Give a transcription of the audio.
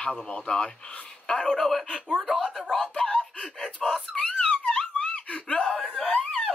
Have them all die. I don't know. We're on the wrong path. It's supposed to be that way. No.